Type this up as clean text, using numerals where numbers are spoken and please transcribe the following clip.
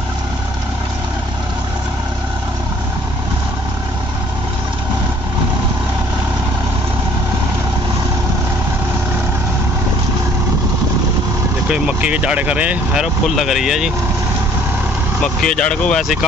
देखो ये मक्की के झाड़े खड़े हैं, हैरो फुल लग रही है जी मक्की के झाड़ को वैसे।